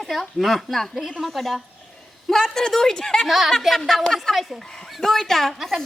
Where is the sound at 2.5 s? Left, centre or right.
Centre.